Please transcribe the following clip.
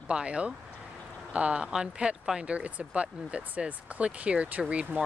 Bio. On PetFinder, it's a button that says click here to read more